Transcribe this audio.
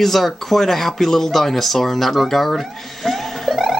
Are quite a happy little dinosaur in that regard.